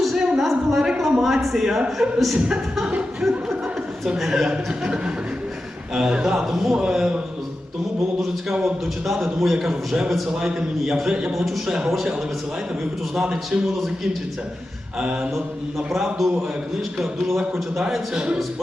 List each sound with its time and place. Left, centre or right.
0.0 s a sound: centre
1.2 s a man's voice: centre
4.8 s a man's voice: centre
8.6 s a man's voice: centre
13.2 s a man's voice: centre
13.7 s a man's voice: centre
14.9 s a man's voice: centre
15.9 s a man's voice: centre
18.1 s a man's voice: centre